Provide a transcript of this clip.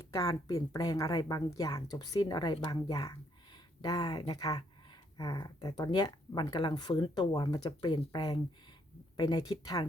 การเปลี่ยนแปลงอะไรบางอย่าง จบสิ้นอะไรบางอย่าง ได้นะคะ แต่ตอนนี้มันกำลังฟื้นตัวมันจะเปลี่ยนแปลง ไปในทิศทาง